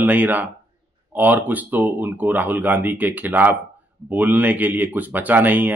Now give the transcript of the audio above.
नहीं रहा और कुछ तो उनको राहुल गांधी के खिलाफ बोलने के लिए कुछ बचा नहीं है।